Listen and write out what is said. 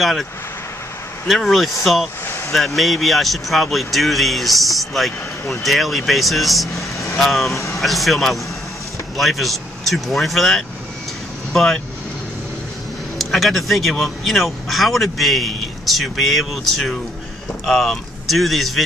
Never really thought that maybe I should probably do these like on a daily basis. I just feel my life is too boring for that. But I got to thinking, well, you know, how would it be to be able to do these videos?